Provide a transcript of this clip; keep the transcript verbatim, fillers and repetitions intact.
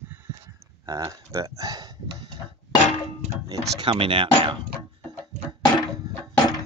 Uh, but it's coming out now.